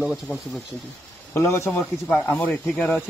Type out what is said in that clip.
ଫୁଲ ଗଛ କଣ ସବୁ ରଖିଛନ୍ତି? ଫୁଲ ଗଛ ମୋର କିଛି ଆମର ଏଠିକାର ଅଛି।